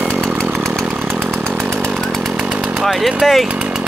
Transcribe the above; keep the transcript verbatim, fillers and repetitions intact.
All right, it may,